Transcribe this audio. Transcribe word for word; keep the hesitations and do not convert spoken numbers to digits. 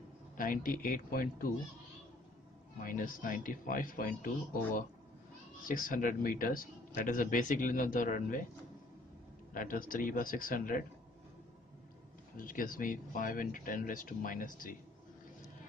ninety-eight point two minus ninety-five point two over six hundred meters, that is the basic length of the runway, that is three by six hundred, which gives me five into ten raised to minus three.